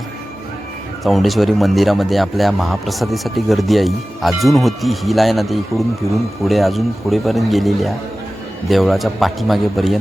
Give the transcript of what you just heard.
चौंडेश्वरी मंदिरामध्ये आपल्या महाप्रसादीसाठी गर्दी आहे अजून होती. ही लाईन आता इकडून फिरून पुढे अजून पुढेपर्यंत गेलेली आहे, देवळाच्या पाठीमागेपर्यंत.